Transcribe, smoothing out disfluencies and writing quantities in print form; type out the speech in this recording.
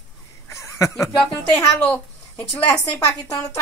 E o pior é que não tem valor. A gente leva sempre a quitanda.